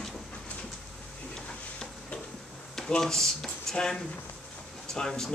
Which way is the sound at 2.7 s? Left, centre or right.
Centre.